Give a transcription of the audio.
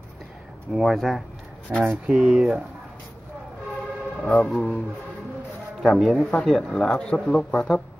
Ngoài ra, khi cảm biến phát hiện là áp suất lốp quá thấp.